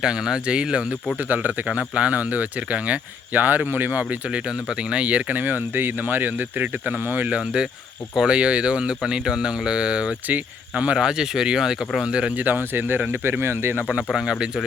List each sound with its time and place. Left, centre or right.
0.0 s speech: centre
1.3 s speech: right
4.3 s speech: centre
7.3 s speech: centre
10.2 s speech: right
10.9 s speech: centre
12.4 s speech: right
14.3 s speech: centre